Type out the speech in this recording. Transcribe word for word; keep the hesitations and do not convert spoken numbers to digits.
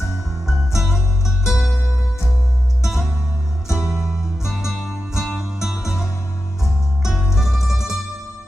(no speech)